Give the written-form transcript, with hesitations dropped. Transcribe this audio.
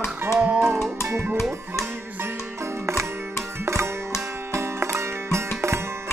خاک و بت ریزی.